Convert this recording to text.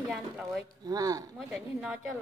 Ya nplaum, muab cov niag no coj.